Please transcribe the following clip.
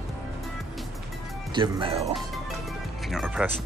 Give them hell. If you don't repress